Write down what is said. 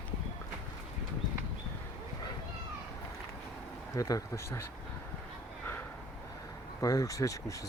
Evet arkadaşlar. Bayağı yükseğe çıkmışız.